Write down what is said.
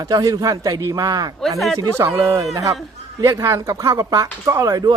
เจ้าหน้าที่ทุกท่านใจดีมาก โอ้ย อันนี้สิ่งที่สองเลยนะครับ เรียกทานกับข้าวกับปลาก็อร่อยด้วย